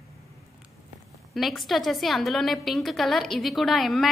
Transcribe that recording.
Next వచ్చేసి అందులోనే pink colour, ఇది కూడా ఎం.